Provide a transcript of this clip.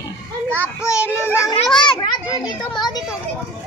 Kapoy mo manghod. Brother, dito mo dito.